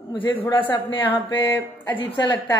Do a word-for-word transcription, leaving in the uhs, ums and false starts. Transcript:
मुझे थोड़ा सा अपने यहाँ पे अजीब सा लगता है।